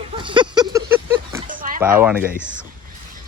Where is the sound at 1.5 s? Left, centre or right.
Right.